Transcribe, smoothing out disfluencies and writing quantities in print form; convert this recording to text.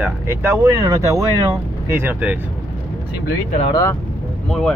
¿Está bueno o no está bueno? ¿Qué dicen ustedes? Simple vista, la verdad, muy bueno.